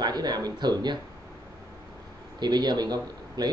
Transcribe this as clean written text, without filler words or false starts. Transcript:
Xóa chữ nào mình thử nhé. Thì bây giờ mình có lấy.